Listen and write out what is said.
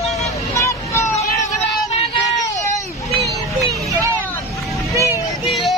BBM!